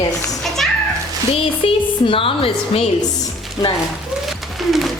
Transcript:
Yes, this is non veg meals. இந்தாங்க.